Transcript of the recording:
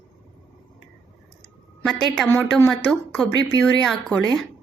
ಮತ್ತು ಟೊಮೊಟೊ ಮತ್ತು ಕೊಬ್ಬರಿ ಪ್ಯೂರಿ ಹಾಕ್ಕೊಳ್ಳಿ.